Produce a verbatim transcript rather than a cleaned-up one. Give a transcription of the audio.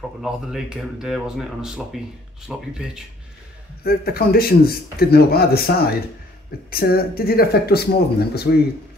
Proper Northern League game today, wasn't it? On a sloppy, sloppy pitch. The, the conditions didn't help either side, but uh, did it affect us more than them? Because we